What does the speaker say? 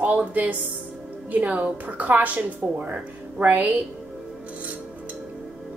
All of this, you know, precaution for, right?